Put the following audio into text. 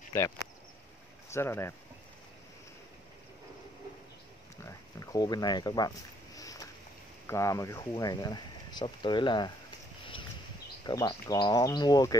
Đẹp, rất là đẹp. Đấy, khô bên này các bạn, cả một cái khu này nữa này. Sắp tới là các bạn có mua cái.